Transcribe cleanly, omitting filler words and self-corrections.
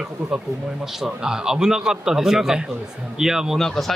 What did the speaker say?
ことかと思いました。あ、危なかったですよね。危なかったですね。いや、もうなんか。